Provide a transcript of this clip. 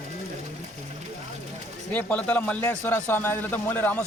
Shri Polathala Malleswara Swamy ఆదిలతో మూలి.